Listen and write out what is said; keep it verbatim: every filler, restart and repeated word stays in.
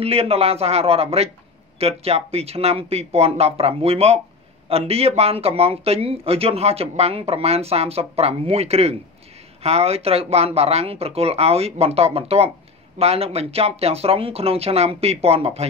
លានដុល្លារសហរដ្ឋអាមេរិក។ គិតចាប់ពីឆ្នាំពីរពាន់ដប់ប្រាំមួយមក ឥណ្ឌាបានកម្មង់ទិញយន្តហោះចម្បាំងប្រមាណសាមសិបប្រាំមួយគ្រឿង ហើយត្រូវបានបារាំងប្រគល់ឲ្យបន្តបន្ទាប់ ដែលនឹងបញ្ចប់ទាំងស្រុងក្នុងឆ្នាំពីរពាន់ម្ភៃ។